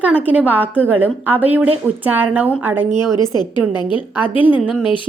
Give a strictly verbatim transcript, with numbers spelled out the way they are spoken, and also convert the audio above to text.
കണക്കിന് വാക്കുകളും അവയുടെ ഉച്ചാരണവും അടങ്ങിയ ഒരു സെറ്റുണ്ടെങ്കിൽ അതിൽ നിന്നും മെഷീൻ.